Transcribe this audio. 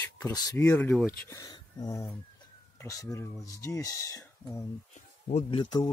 Просверливать, просверливать здесь. Вот для того,